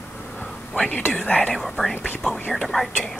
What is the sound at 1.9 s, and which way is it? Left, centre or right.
Speech, left.